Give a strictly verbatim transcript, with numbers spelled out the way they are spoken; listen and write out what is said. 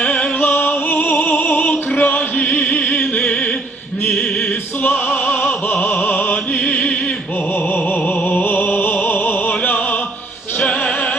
Вмерла України ні слава, ні воля. Ще.